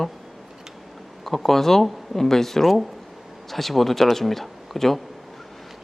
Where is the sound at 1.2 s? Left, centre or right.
Centre.